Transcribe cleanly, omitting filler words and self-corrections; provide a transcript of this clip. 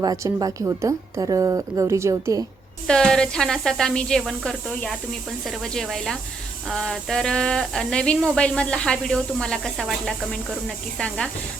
वाचन बाकी होतं, तर गौरी जेवते. तर छान असं आता आम्ही जेवण करतो. या तुम्ही पण सर्व जेवायला. तर नवीन मोबाईलमधला हा व्हिडिओ तुम्हाला कसा वाटला कमेंट करून नक्की सांगा.